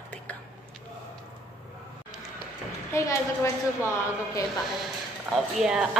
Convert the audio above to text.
Hey guys, welcome back to the vlog. Okay, bye. Oh yeah.